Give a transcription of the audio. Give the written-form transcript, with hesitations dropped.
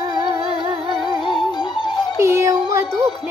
Eu mă duc.